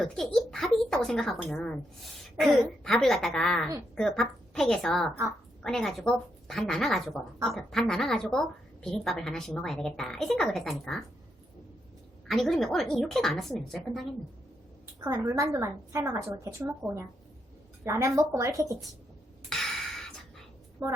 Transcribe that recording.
어떻게 이 밥이 있다고 생각하고는 그 밥을 갖다가 그 밥팩에서 꺼내가지고 반 나눠가지고 반 나눠가지고 비빔밥을 하나씩 먹어야 되겠다 이 생각을 했다니까. 아니 그러면 오늘 이 육회가 안 왔으면 어쩔 뻔당했노. 그러면 물만두만 삶아가지고 대충 먹고 그냥 라면 먹고 막 이렇게 했겠지. 아, 정말.